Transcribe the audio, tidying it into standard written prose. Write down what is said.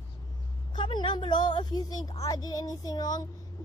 Comment down below if you think I did anything wrong.